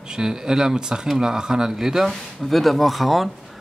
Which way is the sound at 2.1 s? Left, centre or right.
Centre.